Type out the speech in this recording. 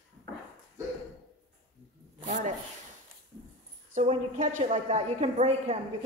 Got it. So when you catch it like that, you can break him. You